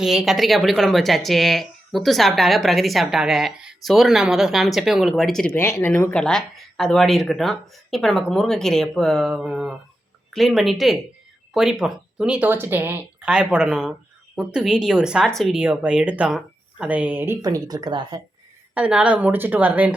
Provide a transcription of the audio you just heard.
கத்திரிக்காய் புளிக்குழம்பு வச்சாச்சு. முத்து சாப்பிட்டாங்க, பிரகதி சாப்பிட்டாங்க. சோறு நான் முதல் காமிச்சப்பே உங்களுக்கு வடிச்சிருப்பேன், இந்த நிமுக்கலை அது வாடி இருக்கட்டும். இப்போ நமக்கு முருங்கைக்கீரையை இப்போ க்ளீன் பண்ணிவிட்டு பொரிப்போம். துணி துவைச்சிட்டேன், காய போடணும். முத்து வீடியோ ஒரு ஷார்ட்ஸ் வீடியோ இப்போ எடுத்தோம், அதை எடிட் பண்ணிக்கிட்டு இருக்கிறதாக, அதனால அதை முடிச்சுட்டு வர்றேன்.